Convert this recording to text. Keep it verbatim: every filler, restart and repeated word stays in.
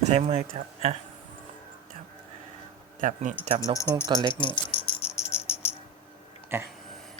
ใช้มือจับ อ่ะ จับ จับนี่ จับนกฮูกตัวเล็กนี่ อ่ะ